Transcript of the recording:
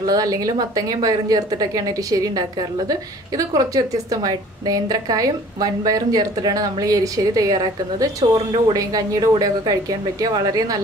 അല്ലെങ്കിൽ മത്തങ്ങയും പയറും ചേർത്തിട്ടൊക്കെയാണ് എരിശ്ശേരി ഉണ്ടാക്കാറുള്ളത്. ഇത് കുറച്ച് വ്യത്യസ്തമായിട്ട് നേന്ത്രക്കായും വൻപയറും ചേർത്തിട്ടാണ് നമ്മൾ ഈ എരിശ്ശേരി തയ്യാറാക്കുന്നത്. ചോറിന്റെ കൂടെയും കഞ്ഞിയുടെ കൂടെയൊക്കെ കഴിക്കാൻ പറ്റിയ വളരെ നല്ല